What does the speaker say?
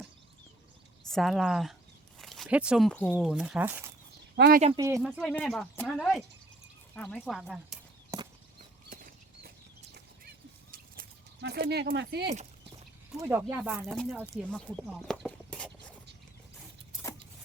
ศาลา เพชรชมพูนะคะ ว่าไงจำปีมาช่วยแม่บ่มาเลย อ้าวไม้กวาดล่ะ มาช่วยแม่ก็มาสิ อุ้ยดอกหญ้าบานแล้วไม่ได้เอาเสียมมาขุดออก